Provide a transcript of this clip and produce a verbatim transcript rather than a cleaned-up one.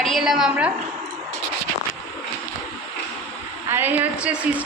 বাড়ি এলাম আমরা। আর এই হচ্ছে।